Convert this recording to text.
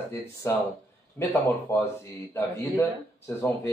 De edição Metamorfose da Vida. Vocês vão ver.